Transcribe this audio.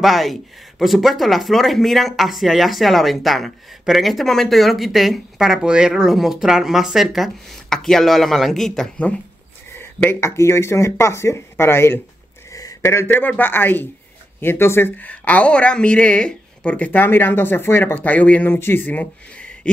Va ahí. Por supuesto, las flores miran hacia allá, hacia la ventana. Pero en este momento yo lo quité para poderlos mostrar más cerca, aquí al lado de la malanguita, ¿no? Ven, aquí yo hice un espacio para él. Pero el trébol va ahí. Y entonces, ahora miré, porque estaba mirando hacia afuera, porque está lloviendo muchísimo.